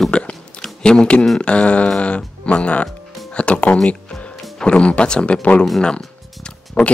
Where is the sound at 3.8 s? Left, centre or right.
Left.